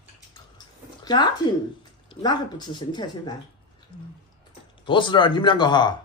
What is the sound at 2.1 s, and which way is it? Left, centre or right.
Speech, centre.